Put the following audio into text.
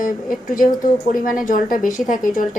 একটু যেহেতু পরিমাণে জলটা বেশি থাকে, জলটা।